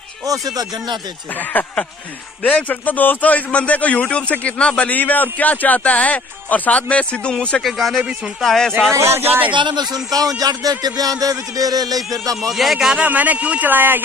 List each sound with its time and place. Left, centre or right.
0.3 s a man's voice: right
1.5 s a man's voice: left
7.6 s a man's voice: centre
8.9 s speech: right
10.1 s a man's voice: right
12.4 s a man's voice: centre
12.9 s a man's voice: right